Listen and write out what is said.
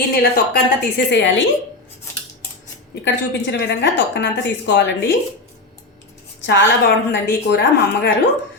దీన్ని ఇలా తొక్కంతా తీసేసేయాలి. ఇక్కడ చూపించిన విధంగా తొక్కనంతా తీసుకోవాలండి. చాలా బాగుంటుందండి ఈ కూర. మా అమ్మగారు